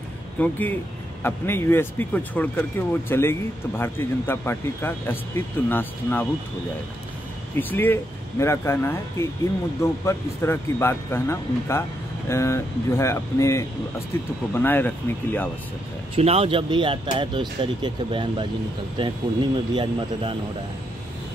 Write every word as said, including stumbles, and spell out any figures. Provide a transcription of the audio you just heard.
क्योंकि अपने U S P को छोड़ करके वो चलेगी तो भारतीय जनता पार्टी का अस्तित्व नास्तनाबूत हो जाएगा। इसलिए मेरा कहना है कि इन मुद्दों पर इस तरह की बात कहना उनका जो है अपने अस्तित्व को बनाए रखने के लिए आवश्यक है। चुनाव जब भी आता है तो इस तरीके के बयानबाजी निकलते हैं। कुढ़नी में भी आज मतदान हो रहा है।